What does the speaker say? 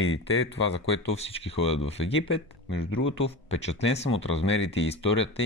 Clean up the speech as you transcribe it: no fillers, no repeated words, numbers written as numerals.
Това, за което всички ходят в Египет. Между другото, впечатлен съм от размерите и историята.